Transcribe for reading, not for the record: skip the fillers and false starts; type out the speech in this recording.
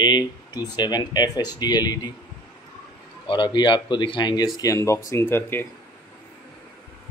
A27 FHD LED। और अभी आपको दिखाएंगे इसकी अनबॉक्सिंग करके।